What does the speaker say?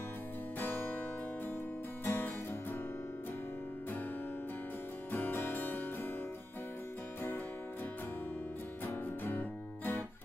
(no speech)